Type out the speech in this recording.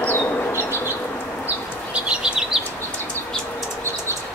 (no speech)